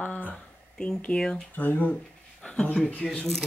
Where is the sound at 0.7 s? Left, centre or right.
Centre.